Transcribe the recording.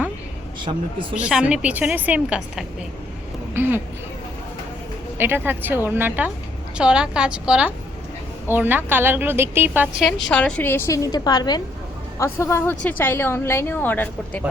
সামনে পিছনে। সামনে পিছনে সেম কাজ থাকবে। এটা থাকছে ওড়নাটা, চড়া কাজ করা ওড়না। কালারগুলো দেখতেই পাচ্ছেন, সরাসরি এসে নিতে পারবেন অথবা হচ্ছে চাইলে অনলাইনেও অর্ডার করতে পারবেন।